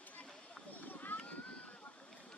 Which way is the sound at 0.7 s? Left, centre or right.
Left.